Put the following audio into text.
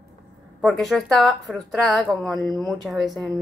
Porque yo estaba frustrada, como muchas veces en mi